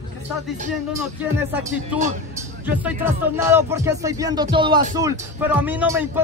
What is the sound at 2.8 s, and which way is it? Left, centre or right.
Music, centre.